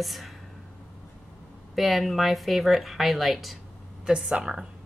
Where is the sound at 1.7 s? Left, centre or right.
Centre.